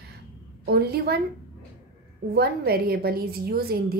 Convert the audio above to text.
Only one variable is used in.